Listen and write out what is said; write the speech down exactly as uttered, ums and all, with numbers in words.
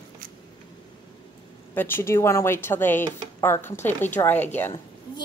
But you do want to wait till they are completely dry again.